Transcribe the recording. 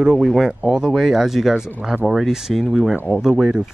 We went all the way, as you guys have already seen, we went all the way to